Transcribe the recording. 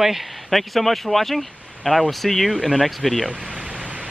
Anyway, thank you so much for watching, and I will see you in the next video.